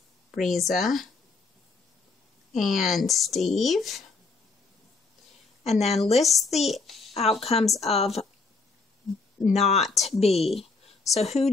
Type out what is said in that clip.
Riza, and Steve. And then list the outcomes of not B. So who